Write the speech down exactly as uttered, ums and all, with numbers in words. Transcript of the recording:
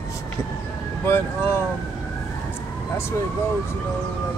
But um, that's where it goes, you know. Like.